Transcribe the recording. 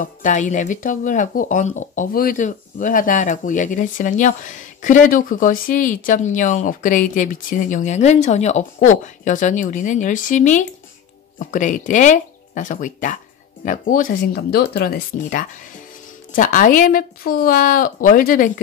없다. inevitable하고 unavoidable하다라고 이야기를 했지만요. 그래도 그것이 2.0 업그레이드에 미치는 영향은 전혀 없고 여전히 우리는 열심히 업그레이드에 나서고 있다 라고 자신감도 드러냈습니다. 자, IMF와 World Bank.